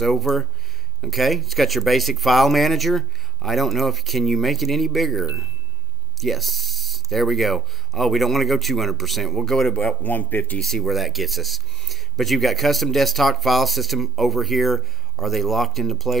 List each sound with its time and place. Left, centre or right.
0.0 s speech: centre
9.8 s speech: left
10.6 s speech: centre